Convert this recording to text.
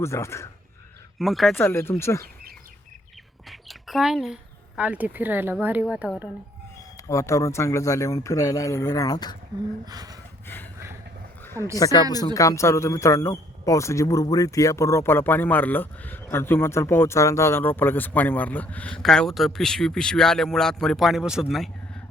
गुजरात. मग काय चाललंय तुमचं? काय नाही, आलती फिरायला, भारी वातावरण आहे. वातावरण चांगलं झालंय म्हणून फिरायला आलेलो रानात. आमची सकाळपासून काम चालू होतं मित्रांनो. पावसाची बुरबुर येते, आपण रोपाला पाणी मारलं आणि तुम्ही म्हणताल पाऊस चालला, दादा रोपाला कसं पाणी मारलं? काय होतं, पिशवी पिशवी आल्यामुळे आतमध्ये पाणी बसत नाही.